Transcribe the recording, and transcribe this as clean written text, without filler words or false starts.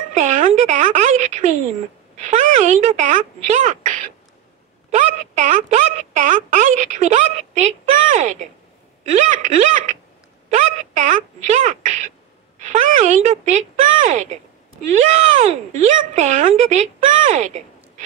Found the ice cream. Find the jacks. That's the ice cream. That's Big Bird. Look, look. That's the jacks. Find Big Bird. Yay! You found Big Bird.